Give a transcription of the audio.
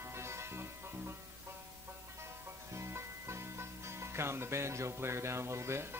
Calm the banjo player down a little bit.